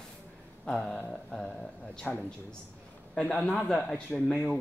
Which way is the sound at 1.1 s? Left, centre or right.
Centre.